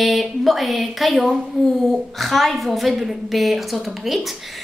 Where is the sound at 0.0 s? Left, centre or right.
Centre.